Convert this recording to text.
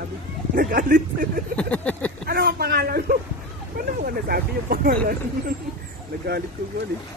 Nagalit. Ano ang pangalan mo? Paano mo nga nasabi yung pangalan? Nagalit yung one eh.